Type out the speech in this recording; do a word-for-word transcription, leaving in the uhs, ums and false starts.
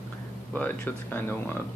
But I just kind of want to.